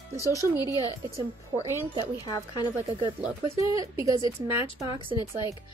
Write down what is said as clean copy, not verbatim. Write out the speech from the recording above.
The social media, it's important that we have kind of like a good look with it because it's Matchbox and it's like